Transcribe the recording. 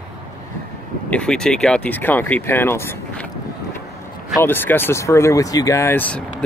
If we take out these concrete panels. I'll discuss this further with you guys.